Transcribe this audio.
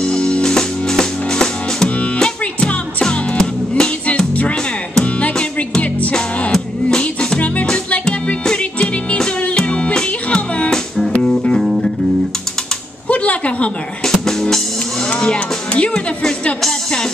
Every tom-tom needs his drummer, like every guitar needs a strummer, just like every pretty ditty needs a little bitty hummer. Who'd like a hummer? Yeah, you were the first up that time.